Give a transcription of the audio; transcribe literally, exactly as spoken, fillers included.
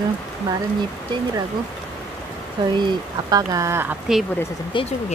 마른 잎 떼느라고 저희 아빠가 앞 테이블에서 좀 떼주고.